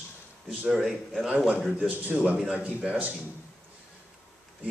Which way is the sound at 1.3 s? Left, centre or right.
Right.